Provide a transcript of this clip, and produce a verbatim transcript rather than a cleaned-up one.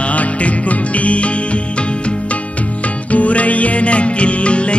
ஆட்டுக்குட்டி குறை எனக்கில்லை.